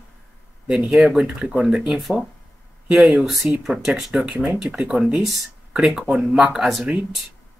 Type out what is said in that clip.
Then here you're going to click on the info. Here you'll see protect document. You click on this, click on mark as read.